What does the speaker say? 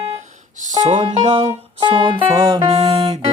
Sol, la, sol, fa, mi, do.